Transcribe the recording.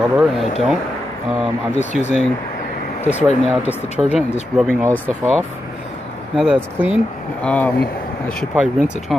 Rubber, and I don't. I'm just using this right now, just detergent, and just rubbing all the stuff off. Now that it's clean, I should probably rinse it, huh?